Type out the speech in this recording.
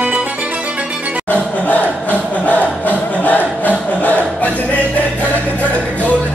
बजने दे धड़क धड़क ढोल।